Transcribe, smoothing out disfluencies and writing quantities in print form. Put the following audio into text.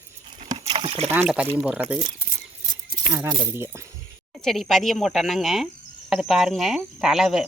அப்படி தான் அந்த பதியம் போடுறது. அதுதான் அந்த வீடியோ. செடி பதியம் போட்டோன்னாங்க, அது பாருங்கள், தலை.